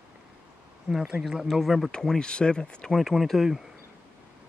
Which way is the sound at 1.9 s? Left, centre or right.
Centre.